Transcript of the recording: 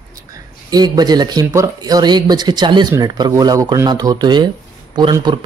1 बजे लखीमपुर और 1:40 पर गोला गोकर्णनाथ होते हुए पूरनपुर।